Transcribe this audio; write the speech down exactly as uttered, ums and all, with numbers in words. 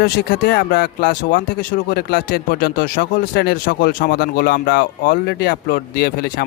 শিক্ষার্থী, আমরা class one থেকে শুরু করে ক্লাস টেন পর্যন্ত সকল শ্রেণীর সকল সমাধানগুলো আমরা অলরেডি আপলোড দিয়ে ফেলেছি।